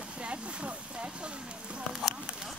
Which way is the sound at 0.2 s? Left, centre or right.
Right.